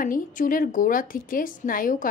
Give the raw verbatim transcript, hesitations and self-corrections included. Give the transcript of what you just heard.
চুলের গোড়া থেকে স্নায়ু।